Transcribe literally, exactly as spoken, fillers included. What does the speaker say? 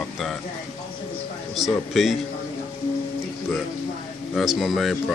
That. What's up, P? But that's my main problem.